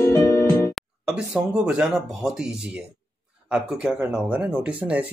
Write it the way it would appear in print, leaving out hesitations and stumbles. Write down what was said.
अब इस सॉन्ग को बजाना बहुत ही ईजी है। आपको क्या करना होगा ना, नोटेशन ऐसी।